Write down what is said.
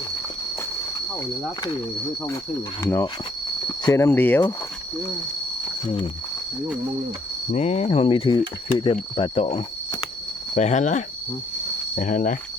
เข้าเลยละ สี่ คือเข้ามาสี่ เนาะ เสื้อน้ำเดียว เออ ลุงมองเลย นี่มันมีถือแต่ป่าตอง ไปหันละ ไปหันละ